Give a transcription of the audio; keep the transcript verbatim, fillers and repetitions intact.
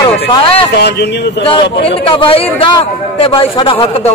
भरोसा है इनका भाई दा ते भाई साडा हक।